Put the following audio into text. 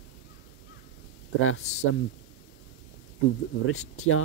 Grasambhritya.